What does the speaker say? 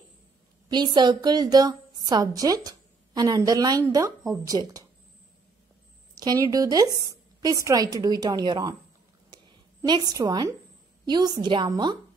Please circle the subject and underline the object. Can you do this? Please try to do it on your own. Next one, use grammar.